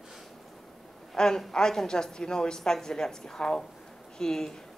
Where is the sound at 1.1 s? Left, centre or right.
Centre.